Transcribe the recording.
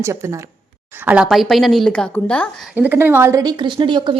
చెప్తున్నారు. అలా పై పైన నీళ్లు కాకుండా, ఎందుకంటే మేము ఆల్రెడీ కృష్ణుడి యొక్క